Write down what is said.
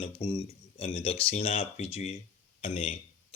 પુણ્ય અને દક્ષિણા આપવી જોઈએ અને.